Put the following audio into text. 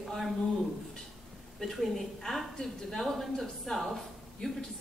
Are moved between the active development of self, you participate.